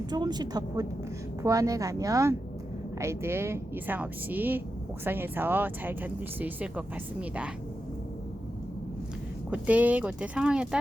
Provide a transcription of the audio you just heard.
조금씩 더 보완해 가면 아이들 이상 없이 옥상에서 잘 견딜 수 있을 것 같습니다. 그때그때 상황에 따라.